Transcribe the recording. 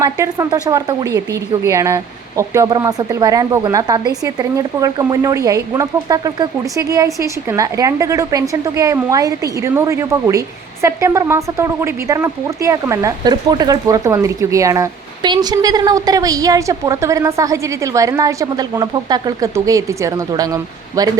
മറ്റൊരു സന്തോഷ വാർത്ത കൂടി എത്തിയിരിക്കുകയാണ്. ഒക്ടോബർ മാസത്തിൽ വരാൻ പോകുന്ന തദ്ദേശീയ തിരഞ്ഞെടുപ്പുകൾക്ക് മുന്നോടിയായി ഗുണഭോക്താക്കൾക്ക് കുടിശ്ശികയായി ശേഷിക്കുന്ന 2 ഗഡു പെൻഷൻ തുകയായ 3200 രൂപ കൂടി സെപ്റ്റംബർ മാസത്തോടുകൂടി വിതരണം പൂർത്തിയാക്കുമെന്ന് റിപ്പോർട്ടുകൾ പുറത്തു വന്നിരിക്കുകയാണ്. പെൻഷൻ വിതരണ ഉത്തരവ് ഈ ആഴ്ച പുറത്തുവരുന്ന സാഹചര്യത്തിൽ വരുന്ന ആഴ്ച മുതൽ ഗുണഭോക്താക്കൾക്ക് തുക എത്തിച്ചേർന്ന് തുടങ്ങും. വരും.